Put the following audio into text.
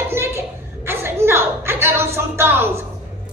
Naked? I said, no, I got on some thongs.